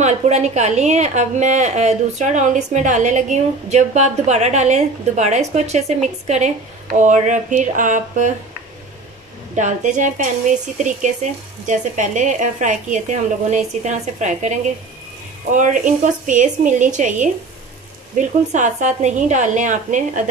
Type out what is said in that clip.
मालपुड़ा निकाली है। अब मैं दूसरा राउंड इसमें डालने लगी हूँ। जब आप दोबारा डालें, दोबारा इसको अच्छे से मिक्स करें और फिर आप डालते जाएं पैन में इसी तरीके से जैसे पहले फ्राई किए थे हम लोगों ने, इसी तरह से फ्राई करेंगे। और इनको स्पेस मिलनी चाहिए, बिल्कुल साथ साथ नहीं डालने आपने।